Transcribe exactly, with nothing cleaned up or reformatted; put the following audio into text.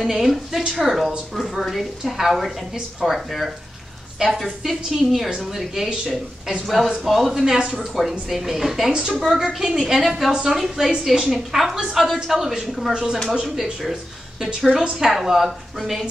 The name The Turtles reverted to Howard and his partner after fifteen years in litigation, as well as all of the master recordings they made. Thanks to Burger King, the N F L, Sony PlayStation, and countless other television commercials and motion pictures, the Turtles catalog remains